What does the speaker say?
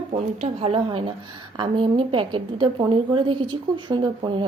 পনিরটা ভালো হয় না। আমি এমনি প্যাকেট দুধে পনির করে দেখেছি, খুব সুন্দর পনির হয়।